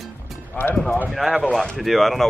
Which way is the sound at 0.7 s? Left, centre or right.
Centre.